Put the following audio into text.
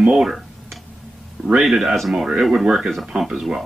Motor. Rated as a motor. It would work as a pump as well.